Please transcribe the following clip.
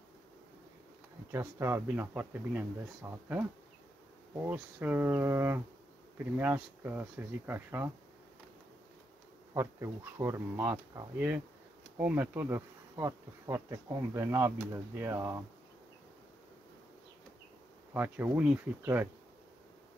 Această albină foarte bine îndesată o să primească, să zic așa, foarte ușor matca. E o metodă foarte, foarte convenabilă de a face unificări.